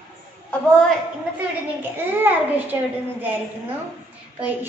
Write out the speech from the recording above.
അപ്പോൾ ഇന്നത്തെ വീഡിയോ നിങ്ങൾക്ക് എല്ലാവർക്കും ഇഷ്ടപ്പെട്ടെന്ന് വിചാരിക്കുന്നു. അപ്പോൾ.